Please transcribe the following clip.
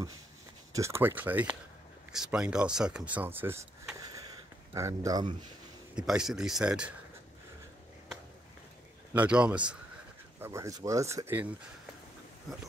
Just quickly explained our circumstances, and he basically said, no dramas. That were his words in